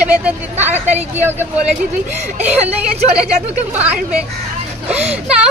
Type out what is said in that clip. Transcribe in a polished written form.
ভেতর দিয়ে তাড়াতাড়ি গিয়ে ওকে বলেছি, তুই এখান থেকে চলে যা, তোকে মারবে না।